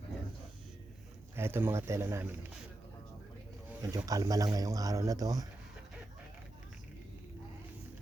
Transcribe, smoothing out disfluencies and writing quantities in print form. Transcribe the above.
Ayan. Kaya ito mga tela namin. Medyo kalma lang ngayong araw na to.